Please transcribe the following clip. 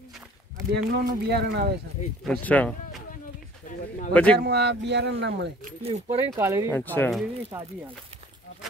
આ બેંગ્લોરનું બિયારણ આવે છે. અચ્છા, પછી બજારમાં આ બિયારણ ના મળે. ઉપર કાલેરી. અચ્છા. સાજી હાલ.